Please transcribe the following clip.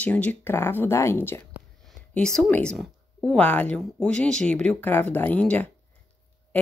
De cravo da Índia. Isso mesmo, o alho, o gengibre e o cravo da Índia.